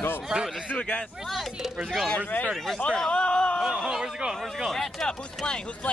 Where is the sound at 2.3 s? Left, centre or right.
Left.